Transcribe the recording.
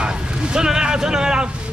剩两个人，剩两个人。